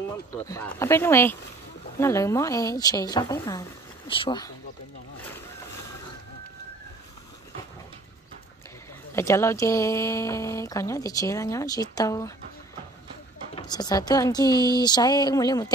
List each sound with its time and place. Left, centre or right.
0.5 s speech: centre
9.1 s speech: centre
13.6 s speech: centre